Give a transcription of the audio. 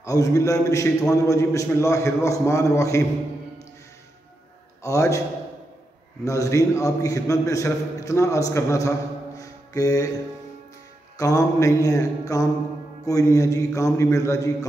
औज़ुबिल्लाहि मिनश्शैतानिर्रजीम, बिस्मिल्लाहिर्रहमानिर्रहीम। आज नाज़रीन आपकी खिदमत में सिर्फ़ इतना अर्ज़ करना था कि काम नहीं है, काम कोई नहीं है जी, काम नहीं मिल रहा जी।